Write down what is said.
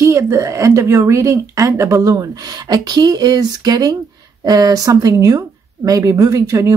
Key at the end of your reading and a balloon. A key is getting something new, maybe moving to a new